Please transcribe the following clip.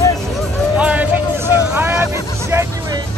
I am in genuine.